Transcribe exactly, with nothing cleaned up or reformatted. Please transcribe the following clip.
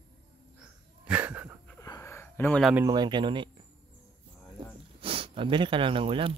Anong ulamin mo ngayon kay Nuni? Pabili ka lang ng ulam.